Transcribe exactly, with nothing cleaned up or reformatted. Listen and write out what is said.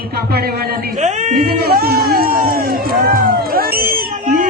కాపాడేవాళ్ళని నిజంగా ఒక మహిళ. ఈ.